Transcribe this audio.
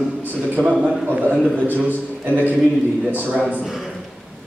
To the commitment of the individuals and the community that surrounds them.